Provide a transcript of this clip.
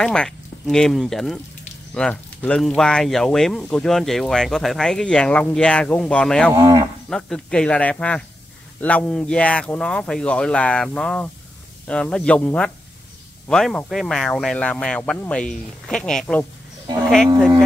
Cái mặt nghiêm chỉnh nè, lưng vai dậu yếm. Cô chú anh chị và bạn có thể thấy cái dàn lông da của con bò này không? Nó cực kỳ là đẹp ha. Lông da của nó phải gọi là nó dùng hết. Với một cái màu này là màu bánh mì khét ngạt luôn. Nó khét thêm.